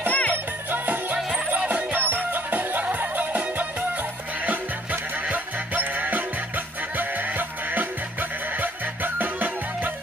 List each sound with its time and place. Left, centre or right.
0.1 s music: left
0.7 s music: right
5.2 s music: right